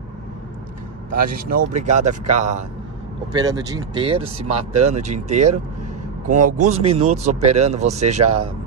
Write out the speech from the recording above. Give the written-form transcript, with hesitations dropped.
Tá? A gente não é obrigado a ficar operando o dia inteiro, se matando o dia inteiro. Com alguns minutos operando, você já